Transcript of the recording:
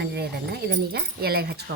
ಬಂದಿದೆ. ಇದನ್ನೀಗ ಎಲೆಗೆ ಹಚ್ಕೊ.